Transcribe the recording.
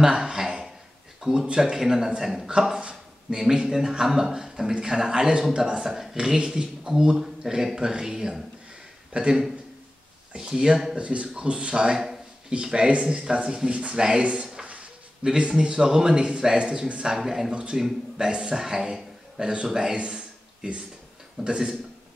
Hammerhai. Gut zu erkennen an seinem Kopf, nämlich den Hammer. Damit kann er alles unter Wasser richtig gut reparieren. Bei dem hier, das ist Kusoi, ich weiß nicht, dass ich nichts weiß. Wir wissen nicht, warum er nichts weiß, deswegen sagen wir einfach zu ihm weißer Hai, weil er so weiß ist. Und das ist